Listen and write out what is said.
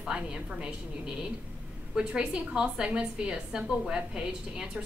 Find the information you need? Would tracing call segments via a simple web page to answer